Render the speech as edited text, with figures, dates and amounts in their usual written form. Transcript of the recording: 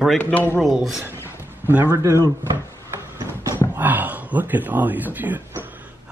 Break no rules. Never do. Wow, look at all these beautiful.